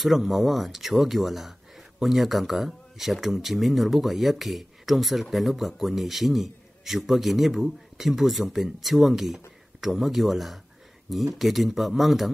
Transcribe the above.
སུ་རང་མ་ཝ་ཨན་ཆོ་བ་གི་བ་ལ། ཨོ་ཉ་གང་ཀ་ཞབས་དྲུང་འཇིགས་མེད་ནོར་བུ་ག་ཡབ་ཁེ་ཀྲོང་གསར་དཔོན་སློབ་ག་གོ་གནས་བཞེས་ནི་བཞུགས་པ་གི་གནས་བུ་ཐིམ་ཕུག་རྫོང་དཔོན་ཚེ་དབང་གི་གྲོག་མ་གི་བ་ལ། ཉི་དགེ་འདུན་པ་དམངས་དང་